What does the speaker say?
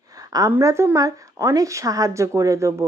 আমরা তোমার অনেক সাহায্য করে দেবো।